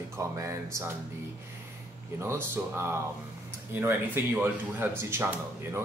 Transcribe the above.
the comments and the, you know, so you know, anything you all do helps the channel, you know.